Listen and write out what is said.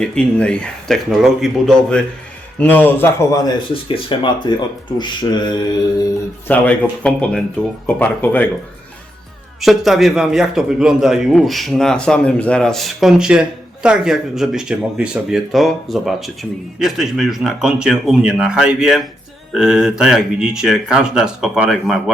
Innej technologii budowy. No, zachowane wszystkie schematy otóż całego komponentu koparkowego. Przedstawię Wam, jak to wygląda już na samym zaraz koncie, tak jak żebyście mogli sobie to zobaczyć. Jesteśmy już na koncie u mnie na Hive'ie. Tak jak widzicie, każda z koparek ma